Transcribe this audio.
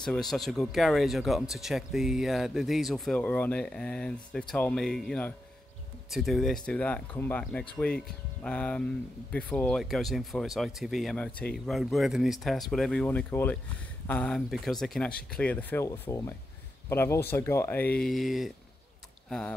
They were such a good garage. I got them to check the diesel filter on it, and they've told me, you know, to do this, do that, come back next week before it goes in for its ITV, MOT, roadworthiness test, whatever you want to call it, because they can actually clear the filter for me. But I've also got a